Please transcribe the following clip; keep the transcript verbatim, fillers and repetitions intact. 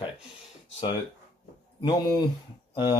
Okay, so normal uh,